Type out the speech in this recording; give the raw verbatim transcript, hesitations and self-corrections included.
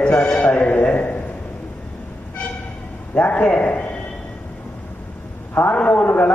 ಹೆಚ್ಚಾಗ್ತಾ ಇದೆ. ಯಾಕೆ? ಹಾರ್ಮೋನುಗಳ.